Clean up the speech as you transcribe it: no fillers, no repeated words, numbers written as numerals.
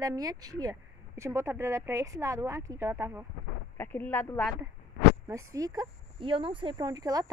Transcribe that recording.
Da minha tia. Eu tinha botado ela pra esse lado aqui, que ela tava pra aquele lado lá. Mas fica, e eu não sei pra onde que ela tá.